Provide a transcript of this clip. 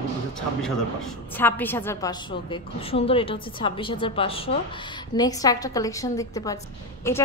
26,500। 26,500। ওকে, খুব সুন্দর। এটা হচ্ছে 26,500। নেক্সট একটা কালেকশন দেখতে পাচ্ছি। এটা।